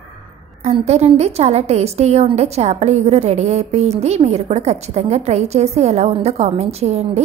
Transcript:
అంతేనండి, చాలా టేస్టీగా ఉండే చేపల ఇగురు రెడీ అయిపోయింది. మీరు కూడా ఖచ్చితంగా ట్రై చేసి ఎలా ఉందో కామెంట్ చేయండి.